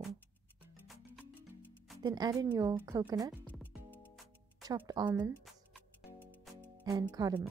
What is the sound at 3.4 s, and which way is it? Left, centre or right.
Music, centre.